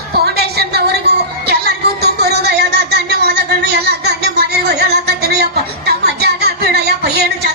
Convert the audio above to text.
Foundation ದವರಿಗೂ ಎಲ್ಲರಿಗೂ ತುಂಬ ಹೃದಯದ ಧನ್ಯವಾದಗಳನ್ನು ಎಲ್ಲ ಗಣ್ಯ ಮಾನ್ಯರಿಗೂ ಹೇಳಕತ್ತೀನಿ ಯಪ್ಪ. ತಮ್ಮ ಜಾಗ ಬಿಡಯಪ್ಪ, ಏನು.